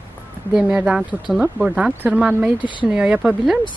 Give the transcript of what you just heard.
Demirden tutunup buradan tırmanmayı düşünüyor. Yapabilir misin?